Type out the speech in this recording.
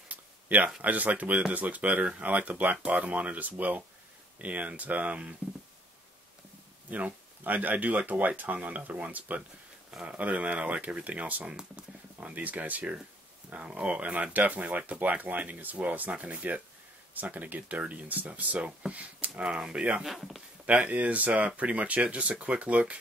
Yeah, I just like the way that this looks better. I like the black bottom on it as well. And, you know, I do like the white tongue on the other ones, but other than that, I like everything else on these guys here. Oh, and I definitely like the black lining as well. It's not going to get dirty and stuff. So, but yeah, that is pretty much it. Just a quick look.